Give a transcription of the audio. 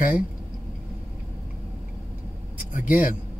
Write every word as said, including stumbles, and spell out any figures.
Okay? Again,